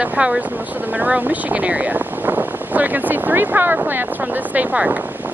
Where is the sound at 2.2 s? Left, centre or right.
Right.